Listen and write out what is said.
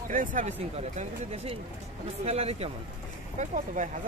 Train servicing করে। তো আমি বলছি দেশেই আপনার স্যালারি কেমন? কত ভাই? হাজার।